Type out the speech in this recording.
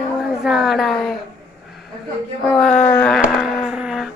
मजा आ रहा है।